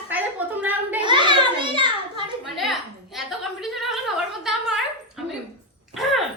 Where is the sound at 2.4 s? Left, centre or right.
Centre.